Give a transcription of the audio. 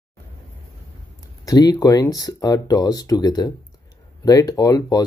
Three coins are tossed together. Write all